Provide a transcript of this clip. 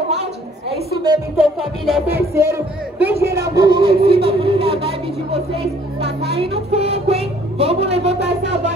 Round? É isso mesmo, então, família, é terceiro. Vem geral com a mão em cima, porque a vibe de vocês tá caindo um pouco, hein? Vamos levantar essa vibe.